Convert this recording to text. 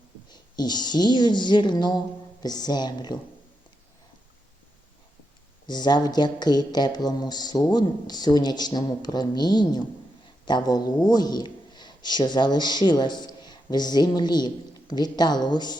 і сіють зерно в землю. Завдяки теплому сонячному промінню та вологі, що залишилась в землі від талого.